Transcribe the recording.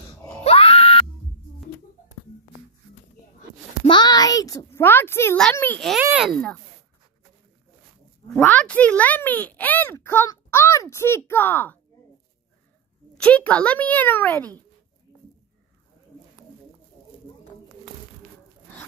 Mike! Roxy, let me in! Roxy, let me in! Come on, Chica! Chica, let me in already!